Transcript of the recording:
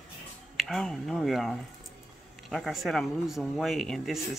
I don't know, y'all. Like I said, I'm losing weight, and this is